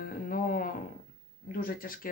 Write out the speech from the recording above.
Но дуже тяжке.